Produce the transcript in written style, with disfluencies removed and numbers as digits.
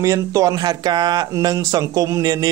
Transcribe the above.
មានទាន់ហេតុការណ៍និងសង្គមនានា។